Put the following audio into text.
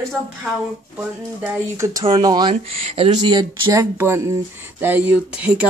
There's a power button that you could turn on, and there's the eject button that you take